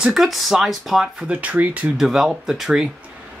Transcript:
It's a good size pot for the tree to develop the tree.